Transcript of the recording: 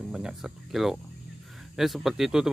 Banyak 1 kilo. Jadi seperti itu.